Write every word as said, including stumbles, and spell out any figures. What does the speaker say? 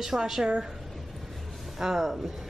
Dishwasher. Um,